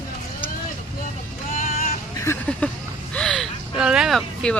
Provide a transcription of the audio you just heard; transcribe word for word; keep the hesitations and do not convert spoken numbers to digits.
เราได้แบบ feel.